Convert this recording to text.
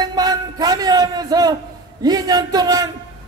만 가미하면서 2년 동안.